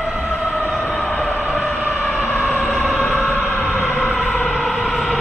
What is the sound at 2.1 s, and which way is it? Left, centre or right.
Vehicle, left.